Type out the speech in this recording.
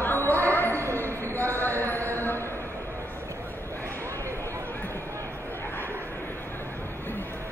Абдуллаев Дмитрий приглашается.